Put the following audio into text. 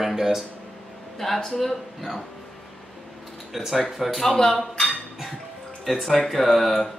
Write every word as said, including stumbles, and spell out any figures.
Brand, guys. The Absolut? No. It's like fucking. Oh well. It's like uh.